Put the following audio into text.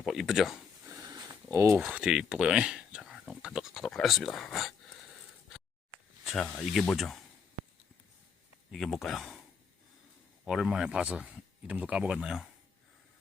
뭐 이쁘죠? 오, 되게 이쁘고요. 자, 그럼 가도록 하겠습니다. 자, 이게 뭐죠? 이게 뭘까요? 오랜만에 봐서 이름도 까먹었나요?